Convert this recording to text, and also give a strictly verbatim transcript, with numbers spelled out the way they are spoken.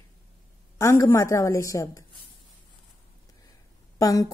अंग मात्रा वाले शब्द। पंख।